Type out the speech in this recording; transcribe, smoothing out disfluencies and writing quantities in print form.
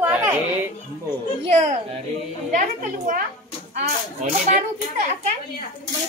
Kan? Tarik, hembus. Ya. Tarik. Udara keluar, Oh, ni paru kita akan.